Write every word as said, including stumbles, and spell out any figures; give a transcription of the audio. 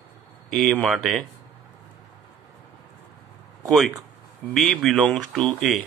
એ માટે કોઈક B belongs to A.